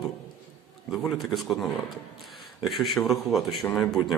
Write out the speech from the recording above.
Доволі таки складнувато. Якщо ще врахувати, що в майбутньому.